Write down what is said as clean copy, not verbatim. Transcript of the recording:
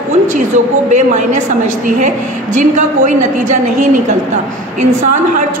उन चीज़ों को बेमायने समझती है जिनका कोई नतीजा नहीं निकलता। इंसान हर।